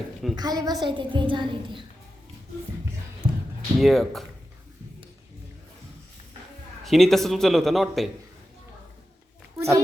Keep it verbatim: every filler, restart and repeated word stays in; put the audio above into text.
हं. खाली बसायचं ते झाले ते. एक. हिनी तसंच उचललं होतं ना वाटतंय.